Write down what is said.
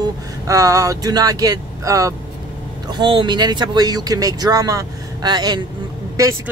Do not get home in any type of way you can make drama, and basically.